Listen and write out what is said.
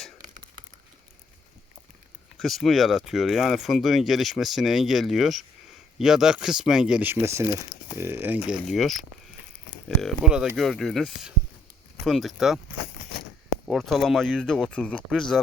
Kısmı yaratıyor. Yani fındığın gelişmesini engelliyor ya da kısmen gelişmesini engelliyor. Burada gördüğünüz fındıkta ortalama %30'luk bir zarar.